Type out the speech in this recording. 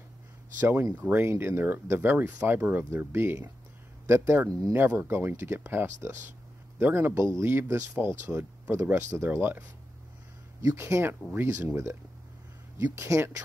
so ingrained in the very fiber of their being, that they're never going to get past this. They're going to believe this falsehood for the rest of their life. You can't reason with it. You can't.